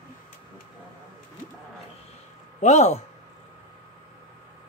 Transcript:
Well.